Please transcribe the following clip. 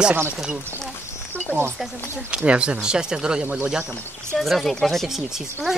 Я вам скажу. Ну, потім скажемо вже. Ні, все надо. Щастя, здоров'я молодятам. Зразу бажайте всі.